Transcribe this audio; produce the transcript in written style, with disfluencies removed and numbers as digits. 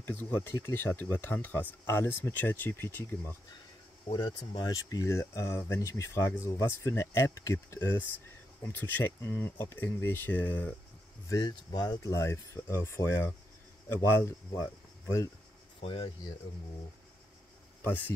Besucher täglich hat über Tantras, alles mit ChatGPT gemacht. Oder zum Beispiel, wenn ich mich frage, so was für eine App gibt es, um zu checken, ob irgendwelche Wildlife Feuer hier irgendwo passiert.